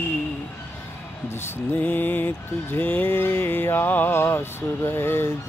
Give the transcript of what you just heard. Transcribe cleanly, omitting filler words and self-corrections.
जिसने तुझे आश्रय।